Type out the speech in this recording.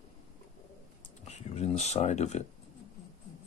Just using the side of it.